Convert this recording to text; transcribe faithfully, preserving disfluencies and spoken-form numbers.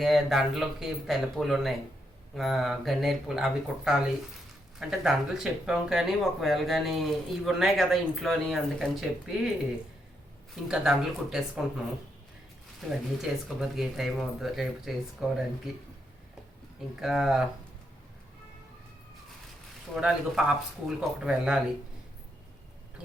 దండలకి తెల్ల పూలు ఉన్నాయి, గన్నేరు పూలు, అవి కుట్టాలి. అంటే దండలు చెప్పాం కానీ ఒకవేళ కానీ ఇవి ఉన్నాయి కదా ఇంట్లోని, అందుకని చెప్పి ఇంకా దండలు కుట్టేసుకుంటున్నాము. ఇవన్నీ చేసుకోకపోతే ఏ టైం అవుతుందో రేపు చేసుకోవడానికి. ఇంకా చూడాలి, ఇక పాప స్కూల్కి ఒకటి వెళ్ళాలి.